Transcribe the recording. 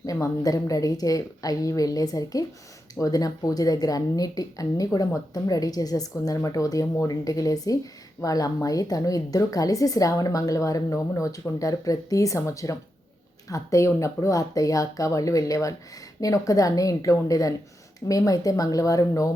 మేమందరం రెడీ అయ్యి వెళ్ళేసరికి వదిన పూజ దగ్గర అన్నీ కూడా మొత్తం రెడీ చేసేసుకుందనమాట. ఉదయం 3ంటికి లేచి వాళ్ళ అమ్మాయి తను ఇద్దరు కలిసి శ్రావణ మంగళవారం నోము నోచుకుంటారు ప్రతి సంవత్సరం. అత్తయ్య ఉన్నప్పుడు అత్తయ్య అక్క వాళ్ళు వెళ్ళేవాళ్ళు, నేను ఒక్కదాన్నే ఇంట్లో ఉండేదాన్ని. మేమైతే మంగళవారం నోము.